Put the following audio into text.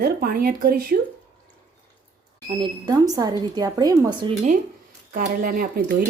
પાણી એડ કરીશું અને એકદમ સારી રીતે આપણે મસળીને કારેલાને આપણે ધોઈ.